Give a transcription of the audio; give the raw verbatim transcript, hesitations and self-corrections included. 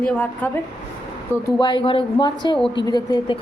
দিয়ে ভাত খাবে। তো তুবা এই ঘরে ঘুমাচ্ছে, ও টিভি দেখতে দেখতে।